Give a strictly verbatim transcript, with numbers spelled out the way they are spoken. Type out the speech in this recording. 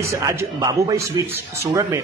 आज बाबूभाई स्वीट्स सूरत में।